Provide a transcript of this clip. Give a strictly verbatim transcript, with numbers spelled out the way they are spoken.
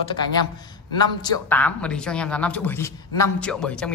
Tất cả anh em năm triệu tám mà để cho anh em là năm triệu bảy đi, năm triệu bảy trăm.